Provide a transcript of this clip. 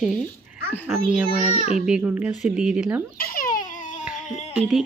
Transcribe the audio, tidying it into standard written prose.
আমি আমার এই বেগুন গাছে দিয়ে দিলাম। এদিক।